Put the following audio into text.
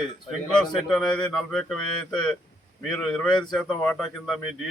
Sprinkler set అనేది 41,000 అయితే మీరు 25% వాటా కింద మీ.